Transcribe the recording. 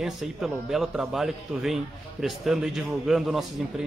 Aí pelo belo trabalho que tu vem prestando e divulgando nossos empreendimentos.